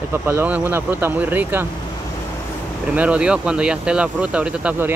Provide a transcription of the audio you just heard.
El papalón es una fruta muy rica. Primero Dios, cuando ya esté la fruta, ahorita está floreando.